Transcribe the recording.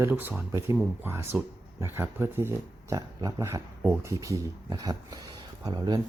ลื่อนลูกศรไปที่มุมขวาสุดนะครับ เพื่อที่จะรับรหัส OTP นะครับ พอเราเลื่อน